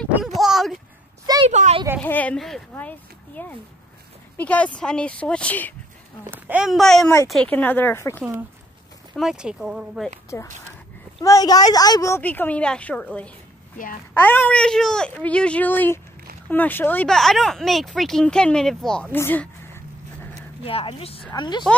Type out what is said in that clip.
Freaking vlog. Say bye to him. Wait, why is it the end? Because I need to switch. Oh. It might take another freaking. It might take a little bit to. But guys, I will be coming back shortly. Yeah. I don't usually, I'm not shortly, but I don't make freaking 10-minute vlogs. Yeah, I'm just.